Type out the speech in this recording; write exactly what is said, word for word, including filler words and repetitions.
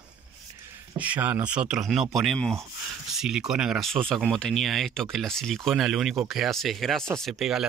Ya nosotros no ponemos silicona grasosa como tenía esto, que la silicona lo único que hace es grasa, se pega a la